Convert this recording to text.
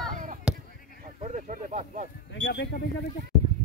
छोड़ दे, छोड़ दे, बस बस।